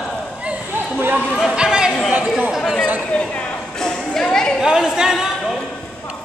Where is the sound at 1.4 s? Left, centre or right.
Centre.